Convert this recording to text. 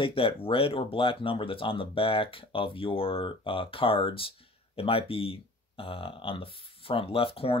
Take that red or black number that's on the back of your cards. It might be on the front left corner.